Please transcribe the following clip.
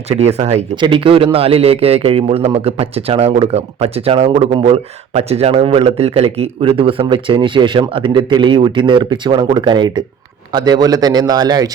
ചെടിയെ സഹായിക്കും. ചെടിക്ക് ഒരു 4 ഇലയൊക്കെ ആയി കഴിയുമ്പോൾ നമുക്ക് പച്ചച്ചാണകം കൊടുക്കാം. പച്ചച്ചാണകം കൊടുക്കുമ്പോൾ പച്ചച്ചാണകം വെള്ളത്തിൽ കലക്കി ഒരു ദിവസം വെച്ചതിന് ശേഷം അതിന്റെ തെളി ഊറ്റി നേർപ്പിച്ച് വേണം കൊടുക്കാനായിട്ട്. അതേപോലെ തന്നെ 4 ആഴ്ച.